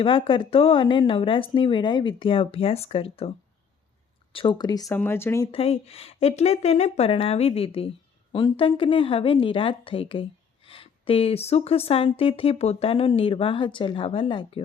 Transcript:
સેવા કરતો અને નવરાશની વેળાએ વિદ્યાભ્યાસ કરતો. છોકરી સમજણી થઈ એટલે તેને પરણાવી દીધી. ઉત્તંકને હવે નિરાંત થઈ ગઈ. તે સુખ શાંતિથી પોતાનો નિર્વાહ ચલાવવા લાગ્યો.